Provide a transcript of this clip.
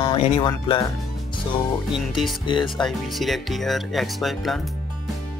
any one plane. So in this case I will select here XY plane.